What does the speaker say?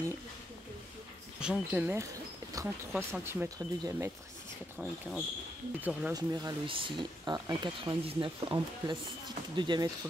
Jonc de mer, 33 cm de diamètre, 6,95. Petite horloge murale aussi à 1,99 en plastique de diamètre.